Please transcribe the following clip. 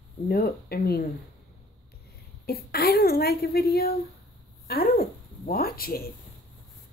No, I mean, if I don't like a video, I don't watch it.